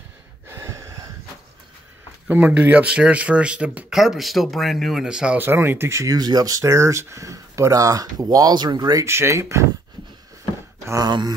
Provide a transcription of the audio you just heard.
I'm gonna do the upstairs first. The carpet's still brand new in this house. I don't even think she used the upstairs, but the walls are in great shape.